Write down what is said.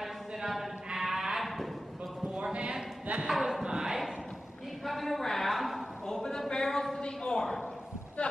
Sit up and add beforehand. That was nice. Keep coming around, over the barrels to the orange. So.